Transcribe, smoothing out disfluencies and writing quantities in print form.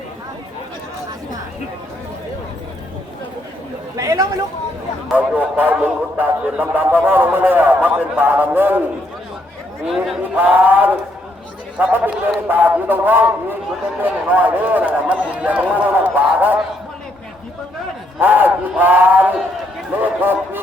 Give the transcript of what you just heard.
ไหลลงไปลูก คอยโยกคอยหมุนหลุดจากเส้นดำๆ เทาๆ ลงมาแล้ว มาเป็นฝ้าน้ำเงิน 40 ผ่าน ครับ มันจะเป็นฝ้าสีทองๆ สีจุดเด่นๆ หน่อยๆ เด้อ นั่นน่ะ มันสิเบียดลงมาทางด้านขวาครับ 50 ผ่าน เลข 6